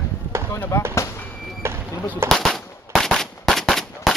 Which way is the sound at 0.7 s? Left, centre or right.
Left.